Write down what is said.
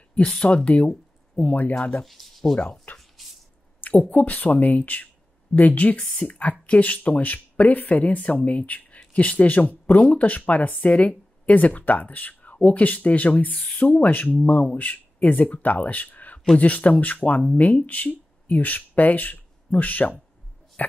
E só deu uma olhada por alto. Ocupe sua mente, dedique-se a questões preferencialmente que estejam prontas para serem executadas ou que estejam em suas mãos executá-las, pois estamos com a mente e os pés no chão.